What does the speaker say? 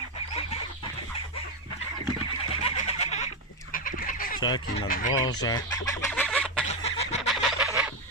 Dzieciaki na dworze.